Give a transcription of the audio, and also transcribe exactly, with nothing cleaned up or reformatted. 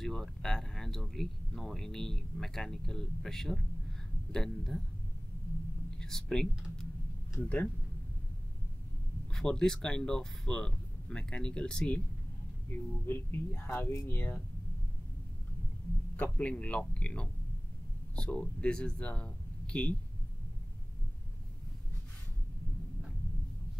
Your bare hands only, no any mechanical pressure. Then the spring. And then for this kind of uh, mechanical seal, you will be having a coupling lock, you know. So this is the key.